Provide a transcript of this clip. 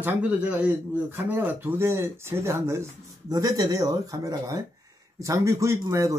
장비도 제가 이 카메라가 2대, 3대 한 4대째 돼요. 카메라가. 장비 구입만 해도.